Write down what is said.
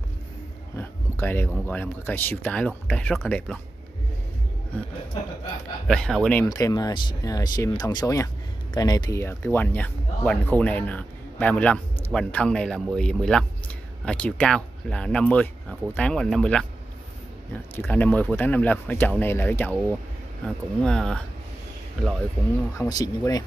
Một cây này cũng gọi là một cái cây siêu trái luôn, trái rất là đẹp luôn. Rồi bên em thêm xem thông số nha. Cây này thì cái hoành nha, hoành khu này là 35, hoành thân này là 10 15, chiều cao là 50, phụ tán là 55. Chiều cao 50, phụ tán 55. Cái chậu này là cái chậu cũng loại cũng không có xịn như của em.